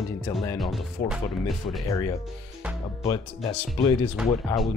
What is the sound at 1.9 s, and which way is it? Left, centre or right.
Speech, centre.